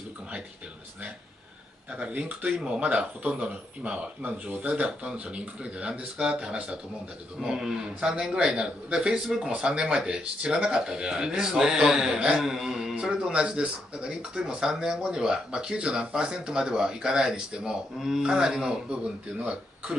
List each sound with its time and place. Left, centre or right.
1.9 s a man's voice: centre